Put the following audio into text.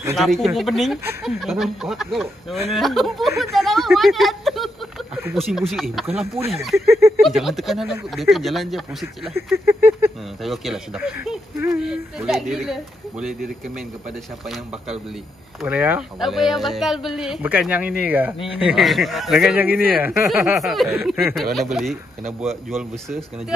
Lampu pun pening. Tak nampak kau. Lampu pun tak nampak mana tu. Aku pusing-pusing, eh bukan lampu ni. Eh, jangan tekan lah aku. Biarkan jalan je, proceed je lah. Tapi okey lah, sedap. Boleh direkomen kepada siapa yang bakal beli. Boleh ya? Apa yang bakal beli? Bukan yang ini ke? Ni. Dengan yang ini ya? Kalau nak beli, kena buat jual versus, kena jual.